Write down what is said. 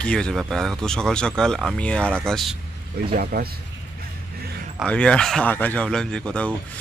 কী হয়েছে ব্যাপার। তো সকাল সকাল আমি আর আকাশ, ওই যে আকাশ, আমি আর আকাশ ভাবলাম যে কোথাও